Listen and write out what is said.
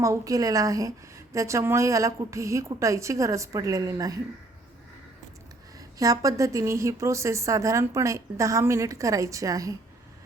मऊ केलेला आहे, त्याच्यामुळे याला कुठेही कुटायची गरज पडलेली नाही. ह्या पद्धतीने ही प्रोसेस साधारणपणे 10 मिनिट करायची आहे.